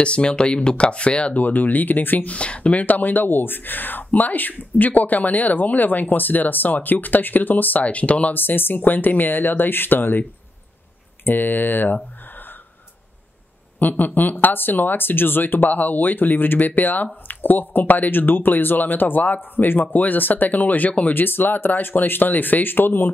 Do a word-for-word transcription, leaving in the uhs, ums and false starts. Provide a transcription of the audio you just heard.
Abastecimento aí do café, do, do líquido, enfim, do mesmo tamanho da Wolf. Mas, de qualquer maneira, vamos levar em consideração aqui o que está escrito no site. Então, novecentos e cinquenta mililitros a da Stanley. É... Hum, hum, hum. Aço inox dezoito barra oito, livre de B P A, corpo com parede dupla e isolamento a vácuo, mesma coisa. Essa tecnologia, como eu disse lá atrás, quando a Stanley fez, todo mundo